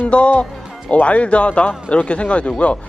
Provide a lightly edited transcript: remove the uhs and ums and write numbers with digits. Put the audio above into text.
더 와일드하다 이렇게 생각이 들고요.